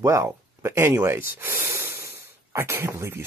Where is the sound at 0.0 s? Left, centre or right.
Right.